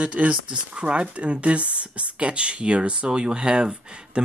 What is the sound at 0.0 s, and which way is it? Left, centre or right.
Speech, right.